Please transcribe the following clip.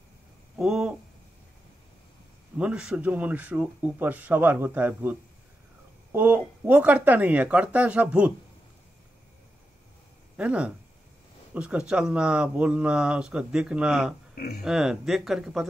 वो मनुष्य, जो मनुष्य ऊपर सवार होता है भूत, वो करता नहीं है, करता है सब भूत, है ना। उसका चलना बोलना, उसका देखना, देख करके पता।